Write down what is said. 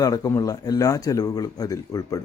അടക്കമുള്ള എല്ലാ ചെലവുകളും അതിൽ ഉൾപ്പെടും.